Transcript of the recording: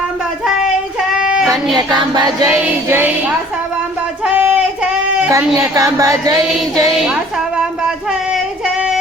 జై జై. కన్యకాంబ జై జై. వాసవాంబ జై జై. కన్యకాంబ జై జై. వాసవాంబ జై జై.